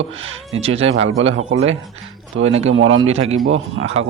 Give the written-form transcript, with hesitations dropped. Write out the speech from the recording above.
নিশ্চয় চাই ভাল পালে সকলোৱে। তো এনেকৈ মৰম দি থাকিব আশা।